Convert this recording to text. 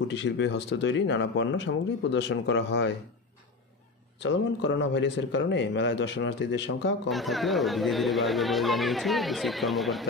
কুটির শিল্পে হস্ততৈরি নানা পণ্য সামগ্রী প্রদর্শন করা হয়। চলমান করোনা ভাইরাসের কারণে মেলায় দর্শনার্থীদের সংখ্যা কম থাকলেও ধীরে ধীরে বাড়বে বলে জানিয়েছে বিসিক কর্মকর্তা।